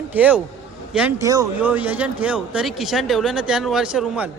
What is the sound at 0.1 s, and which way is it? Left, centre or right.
Speech, centre.